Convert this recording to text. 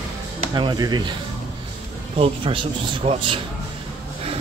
I'm going to do the pull-ups, press-ups and squats.